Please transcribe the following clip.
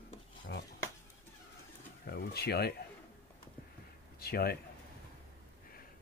Voilà. Là, vous tirez, tirez.